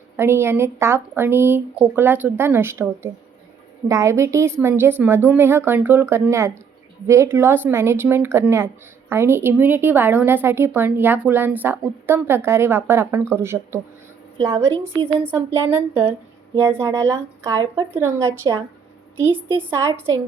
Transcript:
आणि याने ताप आणि खोकलासुद्धा नष्ट होते. डायबिटीस म्हणजेच मधुमेह कंट्रोल करण्यात, weight loss management करण्यात आणि इम्युनिटी वाढवण्यासाठी पण या फुलांचा उत्तम प्रकारे वापर आपण करू शकतो. फ्लावरिंग सीझन संपल्यानंतर या झाडाला काळपट रंगाच्या 30 ते 60 सेंटी.